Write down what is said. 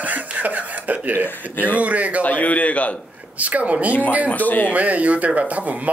いやいや、幽霊側や。あ、幽霊が。しかも人間どもめ言うてるから、多分。